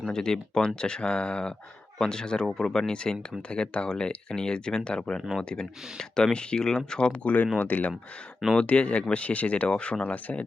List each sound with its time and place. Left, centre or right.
0.1 s speech: centre; by 10.4 s left